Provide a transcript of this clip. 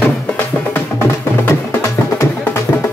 (no speech)